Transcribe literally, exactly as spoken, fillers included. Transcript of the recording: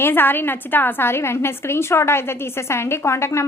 ఏ sorry నచ్చితే ఆ sorry వెంటనే స్క్రీన్ షాట్ అయితే తీసేసేయండి. కాంటాక్ట్.